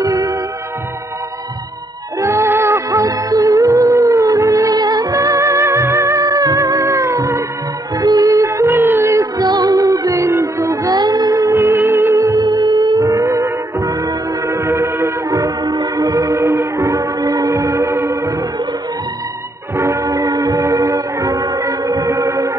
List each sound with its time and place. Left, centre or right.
0.0 s music: right
2.1 s music: right
9.1 s music: right
9.5 s music: right
12.4 s music: right
15.3 s music: right
19.8 s music: right